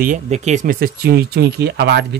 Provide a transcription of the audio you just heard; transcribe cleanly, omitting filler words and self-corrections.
देखिए इसमें से चुई चुई की आवाज़ भी।